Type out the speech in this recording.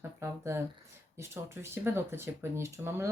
Naprawdę jeszcze oczywiście będą te ciepłe dni, jeszcze mamy.